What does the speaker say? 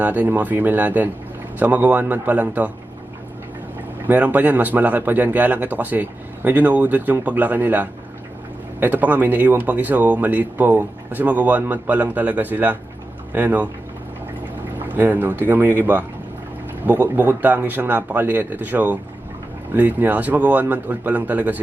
Natin, yung mga female natin. So mag 1 month pa lang to. Meron pa dyan, mas malaki pa dyan. Kaya lang ito kasi, medyo nauudot yung paglaki nila. Ito pa nga, may naiwan pang isa oh, maliit po oh. Kasi mag 1 month pa lang talaga sila. Ayan oh. Ayan oh, tignan mo yung iba. Bukod tangi siyang napakaliit. Ito siya oh. Liit niya. Kasi mag 1 month old pa lang talaga sila.